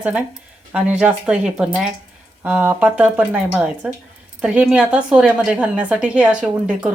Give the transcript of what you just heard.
नाही आणि जास्त हे पण नाही, पातळ पण नाही मळायचं. तर हे मी आता सोऱ्यामध्ये घालण्यासाठी हे असे उंडे करून.